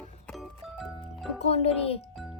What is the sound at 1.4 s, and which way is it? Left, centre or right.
Music, left.